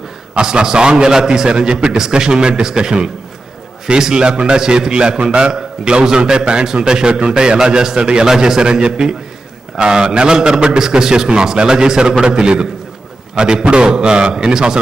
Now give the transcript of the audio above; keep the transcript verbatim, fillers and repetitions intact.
అసలు ఆ సాంగ్ ఎలా తీశారని చెప్పి డిస్కషన్ మీద డిస్కషన్. ఫేస్లు లేకుండా, చేతులు లేకుండా, గ్లౌజ్ ఉంటాయి, ప్యాంట్స్ ఉంటాయి, షర్ట్ ఉంటాయి, ఎలా చేస్తాడు, ఎలా చేశారని చెప్పి ఆ, నెలల తరబడి డిస్కస్ చేసుకున్నాం. అసలు ఎలా చేశారో కూడా తెలియదు. అది ఎప్పుడో ఆ, ఎన్ని సంవత్సరాలు.